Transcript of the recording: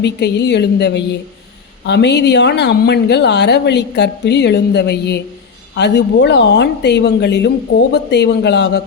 நம்பிக்கையில் எழுந்தவையே. அமைதியான அம்மன்கள் அறவழிக் கற்பில் எழுந்தவையே. அதுபோல ஆண் தெய்வங்களிலும் கோபத் தெய்வங்களாகக்.